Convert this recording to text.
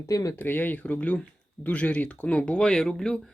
Я їх роблю дуже рідко. Ну, буває, роблю.